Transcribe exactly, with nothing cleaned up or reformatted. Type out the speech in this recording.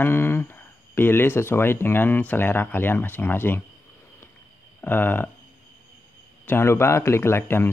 Pilih sesuai dengan selera kalian masing-masing. Uh, jangan lupa klik like dan